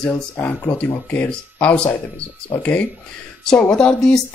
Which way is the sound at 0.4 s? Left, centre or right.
Left.